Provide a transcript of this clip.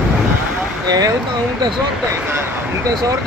Es un desorden. Un desorden.